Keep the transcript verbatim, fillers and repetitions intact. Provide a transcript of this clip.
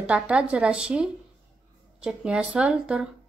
ताटात जराशी चटणी असेल तर.